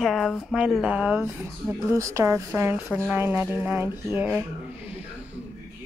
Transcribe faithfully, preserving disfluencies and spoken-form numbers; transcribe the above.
Have my love, the blue star fern for nine ninety-nine here.